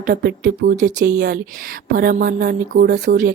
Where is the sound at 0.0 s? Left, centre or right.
Right.